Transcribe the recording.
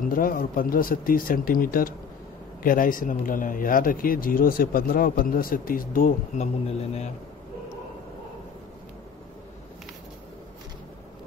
15 और 15 से 30 सेंटीमीटर गहराई से नमूना लेना है। याद रखिए 0 से 15 और 15 से 30 दो नमूने लेने हैं।